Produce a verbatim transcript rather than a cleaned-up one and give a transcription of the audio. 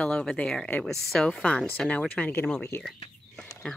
Over there. It was so fun. So now we're trying to get him over here.